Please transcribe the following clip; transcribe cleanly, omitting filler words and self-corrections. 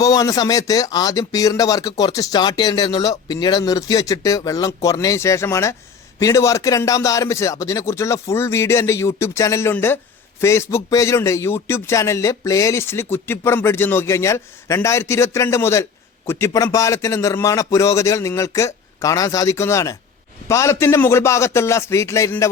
വന്ന സമയത്ത് ആദ്യം പീറിന്റെ വർക്ക് കുറച്ച് സ്റ്റാർട്ട് ചെയ്തിട്ടുണ്ടായിരുന്നുള്ളൂ. പിന്നീട് നിർത്തി വെച്ചിട്ട് വെള്ളം കുറഞ്ഞതിന് ശേഷമാണ് പിന്നീട് വർക്ക് രണ്ടാമത് ആരംഭിച്ചത്. അപ്പോൾ ഇതിനെക്കുറിച്ചുള്ള ഫുൾ വീഡിയോ എന്റെ യൂട്യൂബ് ചാനലിലുണ്ട്, ഫേസ്ബുക്ക് പേജിലുണ്ട്. യൂട്യൂബ് ചാനലിൽ പ്ലേലിസ്റ്റിൽ കുറ്റിപ്പുറം ബ്രിഡ്ജ് നോക്കിക്കഴിഞ്ഞാൽ 2022 മുതൽ കുറ്റിപ്പുറം പാലത്തിന്റെ നിർമ്മാണ പുരോഗതികൾ നിങ്ങൾക്ക് കാണാൻ സാധിക്കുന്നതാണ്. പാലത്തിന്റെ മുകൾ ഭാഗത്തുള്ള സ്ട്രീറ്റ് ലൈറ്റിന്റെ